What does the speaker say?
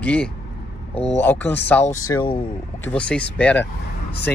Ou alcançar o que você espera sem